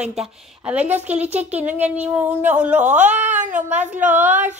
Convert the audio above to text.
Cuenta. A ver los que le echen que no me animo uno, oh, nomás los.